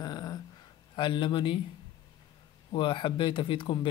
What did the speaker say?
علمني، وحبيت أفيدكم.